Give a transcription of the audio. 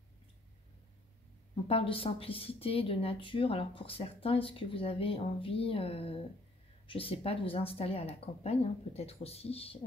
On parle de simplicité, de nature. Alors pour certains, est-ce que vous avez envie, je ne sais pas, de vous installer à la campagne, hein, peut-être aussi.